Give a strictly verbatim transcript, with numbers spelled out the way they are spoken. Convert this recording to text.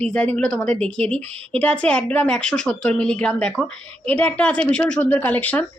ডিজাইনগুলো তোমাদের দেখিয়ে দিই। এটা আছে এক গ্রাম একশো সত্তর মিলিগ্রাম। দেখো, এটা একটা আছে ভীষণ সুন্দর কালেকশন।